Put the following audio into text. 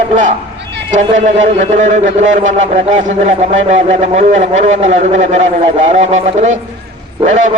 చంద్రన్న గారు, గిద్దలూరు మండలం, ప్రకాశం జిల్లా కంబైన్ వారి 3300 అడుగుల దూరాన్ని ఆరవ బహుమతిని, ఏడవ.